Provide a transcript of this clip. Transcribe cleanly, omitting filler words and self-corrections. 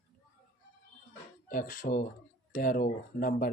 113 number.